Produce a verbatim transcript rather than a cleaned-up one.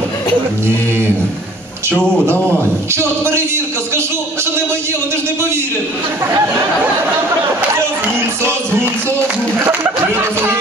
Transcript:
Ні. Чого? Давай. Чорт, перевірка, скажу, що не моє, вони ж не повірять. Соцгум, соцгум, соцгум.